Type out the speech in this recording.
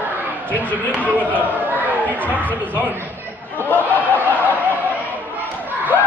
Ginger Ninja with a few chops of his own.